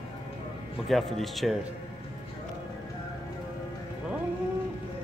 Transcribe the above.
Look out for these chairs.